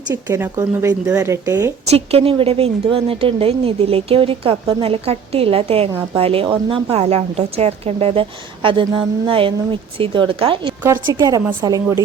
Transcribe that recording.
ചിക്കനൊക്കെ ഒന്ന് വെന്ത് വരട്ടെ. ചിക്കൻ ഇവിടെ വെന്ത് വന്നിട്ടുണ്ട്. ഇനി ഇതിലേക്ക് ഒരു കപ്പ് നല്ല കട്ടിയുള്ള തേങ്ങാപ്പാൽ, ഒന്നാം പാലാണ് കേട്ടോ ചേർക്കേണ്ടത്. അത് നന്നായി ഒന്ന് മിക്സ് ചെയ്ത് കൊടുക്കുക. കുറച്ച് ഗരം മസാലയും കൂടി.